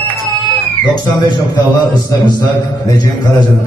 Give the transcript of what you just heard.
95 oktavla ıslak ıslak ve Cem Karaca'nın.